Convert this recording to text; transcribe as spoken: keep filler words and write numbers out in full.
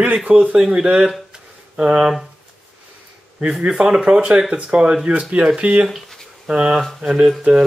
Really cool thing we did. Um, we, we found a project that's called U S B I P, uh, and it uh,